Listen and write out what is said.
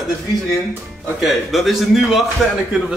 De vriezer in. Oké, dan is het nu wachten en dan kunnen we